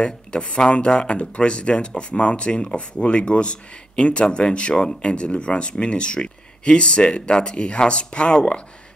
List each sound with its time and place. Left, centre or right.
0.0 s speech: left